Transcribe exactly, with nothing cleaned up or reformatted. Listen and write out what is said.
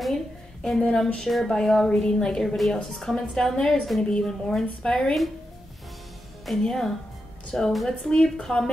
And then I'm sure by y'all reading like everybody else's comments down there is gonna be even more inspiring. And yeah, so let's leave comments.